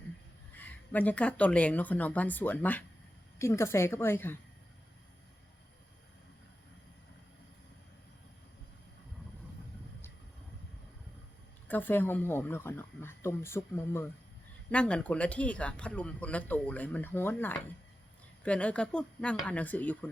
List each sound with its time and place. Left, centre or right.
0.5 s speech: centre
11.7 s speech: centre